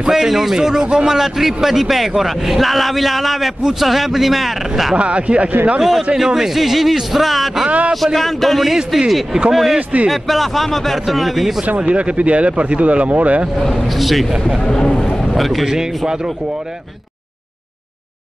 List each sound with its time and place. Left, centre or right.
0.1 s a man's voice: centre
4.9 s speech: right
5.8 s a man's voice: centre
7.6 s speech: right
7.9 s a man's voice: centre
8.7 s speech: centre
9.5 s a man's voice: centre
11.8 s speech: right
13.6 s a man's voice: centre
15.0 s boat: centre
15.3 s speech: centre